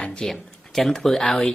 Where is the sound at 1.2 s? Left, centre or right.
Centre.